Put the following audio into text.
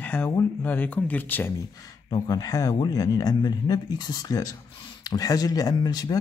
نحاول نوريكم ندير التعميل. Donc غنحاول يعني نعمل هنا ب x أس 3، والحاجة اللي عملت بها.